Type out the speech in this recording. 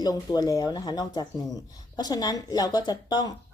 ลงตัวแล้วนะคะ นอกจาก 1 เพราะฉะนั้นเราก็จะต้อง